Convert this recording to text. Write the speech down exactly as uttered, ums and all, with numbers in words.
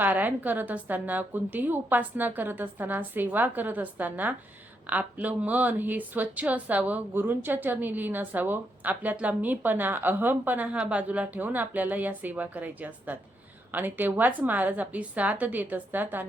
पारायण करत असताना, कोणतीही उपासना करत असताना, सेवा करत असताना आपलं मन हे स्वच्छ असावं, गुरूंच्या चरणी लीन असावं. आपल्यातला मीपणा, अहमपणा हा बाजूला ठेवून आपल्याला या सेवा करायच्या असतात आणि तेव्हाच महाराज आपली साथ देत असतात. आणि.